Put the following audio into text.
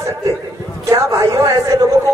सकते। क्या भाइयों ऐसे लोगों को?